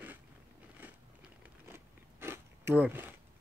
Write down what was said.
Evet.